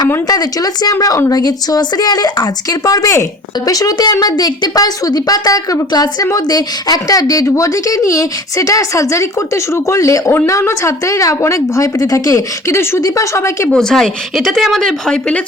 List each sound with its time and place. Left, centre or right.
0.3 s a woman's voice: left
10.3 s a woman's voice: left
13.7 s speech: centre